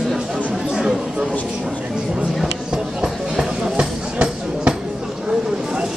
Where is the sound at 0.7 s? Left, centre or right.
Centre.